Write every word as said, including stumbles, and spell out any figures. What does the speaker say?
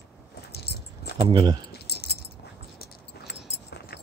I'm gonna.